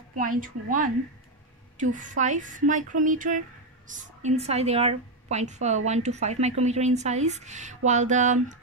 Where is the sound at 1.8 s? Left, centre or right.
Right.